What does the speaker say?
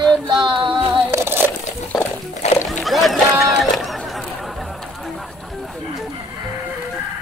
Red light. Red light.